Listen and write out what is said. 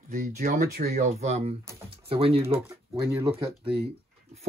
The geometry of so when you look at the